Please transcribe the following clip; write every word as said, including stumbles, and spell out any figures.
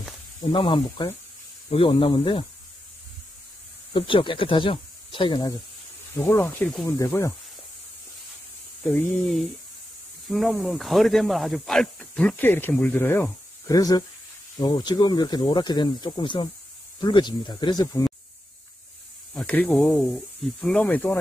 온나무 한번 볼까요? 여기 온나무인데요. 없죠? 깨끗하죠? 차이가 나죠? 이걸로 확실히 구분되고요. 또 이 북나무는 가을이 되면 아주 빨, 붉게 이렇게 물들어요. 그래서 요 지금 이렇게 노랗게 되는데 조금 있으면 붉어집니다. 그래서 북, 아, 그리고 이 북나무에 또 하나